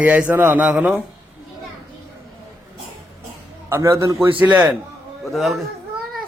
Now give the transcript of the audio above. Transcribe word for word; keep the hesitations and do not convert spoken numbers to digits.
আইছে না না এখনো? আপনি ওদিন কইছিলেন গতকালকে।